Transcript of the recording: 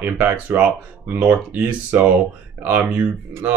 Impacts throughout the Northeast. So you